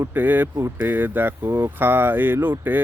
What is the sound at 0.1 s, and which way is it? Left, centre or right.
Speech, right.